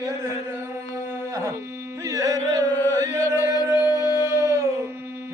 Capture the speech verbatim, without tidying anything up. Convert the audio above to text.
Yere, yere, yere.